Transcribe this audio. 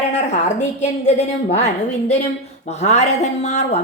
ഹാർദിക്യൻ ഗതനും ഭാനുവിന്ദനും മഹാരഥന്മാർ.